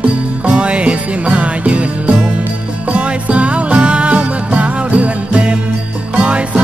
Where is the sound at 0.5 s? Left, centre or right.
Right.